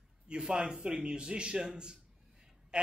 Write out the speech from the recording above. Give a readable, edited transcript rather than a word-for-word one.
You find three musicians.